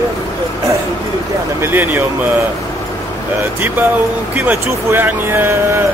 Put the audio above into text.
الأوتيل نتاعنا ميلينيوم تيبا، وكيما تشوفوا يعني.